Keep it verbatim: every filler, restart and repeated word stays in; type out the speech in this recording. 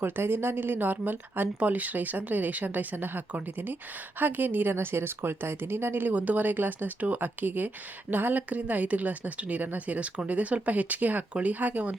ಕೊಳ್ತಾ ಇದ್ದೀನಿ. ನಾನಿಲ್ಲಿ normal unpolish rice ಅಂದರೆ ರೇಷನ್ ರೈಸನ್ನು ಹಾಕ್ಕೊಂಡಿದ್ದೀನಿ. ಹಾಗೆ ನೀರನ್ನು ಸೇರಿಸ್ಕೊಳ್ತಾ ಇದ್ದೀನಿ. ನಾನಿಲ್ಲಿ ಒಂದೂವರೆ ಗ್ಲಾಸ್ನಷ್ಟು ಅಕ್ಕಿಗೆ ನಾಲ್ಕರಿಂದ ಐದು ಗ್ಲಾಸ್ನಷ್ಟು ನೀರನ್ನು ಸೇರಿಸ್ಕೊಂಡಿದ್ದೆ. ಸ್ವಲ್ಪ ಹೆಚ್ಚಿಗೆ ಹಾಕ್ಕೊಳ್ಳಿ. ಹಾಗೆ ಒಂದು.